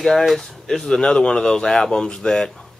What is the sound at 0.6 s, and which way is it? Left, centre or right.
Speech, centre.